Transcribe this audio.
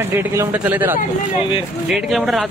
1.5 kilometre चले थे रात को, 1.5 किलोमीटर रात।